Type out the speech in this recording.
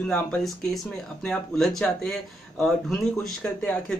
रामपाल इस केस में अपने आप उलझ जाते हैं, ढूंढने की कोशिश करते हैं आखिर।